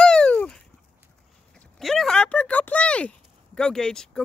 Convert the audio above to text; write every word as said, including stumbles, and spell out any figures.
Woo! Get her, Harper. Go play. Go, Gage. Go.